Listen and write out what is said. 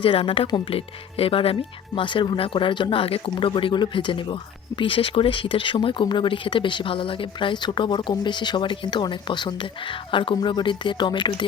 যে রান্নাটা কমপ্লিট। এবার আমি মাছের ভুনা করার জন্য আগে কুমড়ো বড়িগুলো ভেজে নেব। বিশেষ করে শীতের সময় কুমড়ো বড়ি খেতে বেশি ভালো লাগে, প্রায় ছোটো বড় কম বেশি সবারই কিন্তু অনেক পছন্দের। আর কুমড়ো বড়ি দিয়ে টমেটো দিয়ে।